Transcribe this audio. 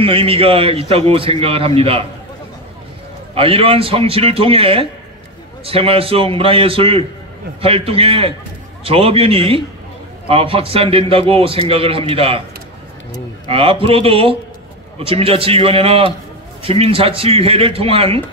의미가 있다고 생각을 합니다. 이러한 성취를 통해 생활 속 문화예술 활동의 저변이 확산된다고 생각을 합니다. 앞으로도 주민자치위원회나 주민자치회를 통한